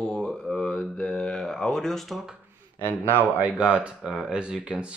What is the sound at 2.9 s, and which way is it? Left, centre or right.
Speech, right.